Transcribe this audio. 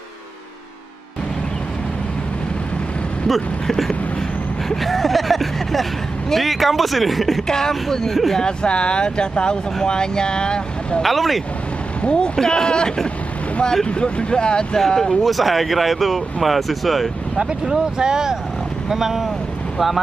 Di kampus ini? Kampus nih biasa, udah tahu semuanya. Ada... Alumni? Bukan. Cuma duduk-duduk aja. Saya kira itu mahasiswa ya. Tapi dulu saya memang lama.